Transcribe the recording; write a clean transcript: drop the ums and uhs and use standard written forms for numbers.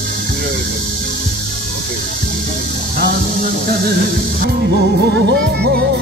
강간을.